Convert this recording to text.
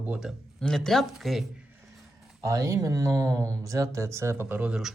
Роботи. Не тряпки, а именно взяти це паперові рушники.